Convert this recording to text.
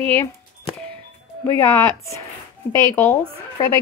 We got bagels for the